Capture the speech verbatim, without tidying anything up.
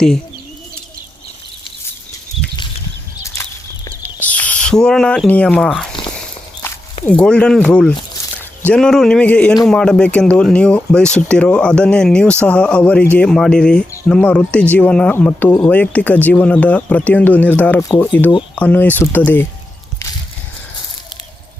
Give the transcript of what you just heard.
ಸುವರ್ಣ ನಿಯಮ, golden rule: ಜನರು ನಿಮಗೆ ಏನು ಮಾಡಬೇಕೆಂದು ನೀವು ಬಯಸುತ್ತೀರೋ ಅದನ್ನೇ ನೀವು ಸಹ ಅವರಿಗೆ ಮಾಡಿರಿ. ನಮ್ಮ ವೃತ್ತಿಜೀವನ ಮತ್ತು ವೈಯಕ್ತಿಕ ಜೀವನದ ಪ್ರತಿಯೊಂದು ನಿರ್ಧಾರಕ್ಕೂ ಇದು ಅನ್ವಯಿಸುತ್ತದೆ.